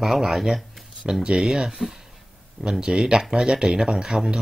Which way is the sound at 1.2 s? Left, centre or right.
Right.